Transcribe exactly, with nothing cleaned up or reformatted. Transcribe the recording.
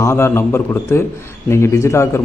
Aadhaar number கொடுத்து நீங்கள் DigiLocker.